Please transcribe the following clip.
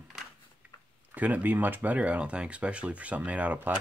Couldn't be much better, I don't think, especially for something made out of plastic.